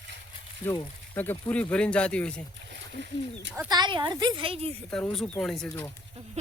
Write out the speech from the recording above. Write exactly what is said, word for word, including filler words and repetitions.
જો, કે પૂરી ભરીને જાતી હોય છે. તારી અડધી થઈ ગઈ છે. અત્યારે ઓછું પાણી છે, જો.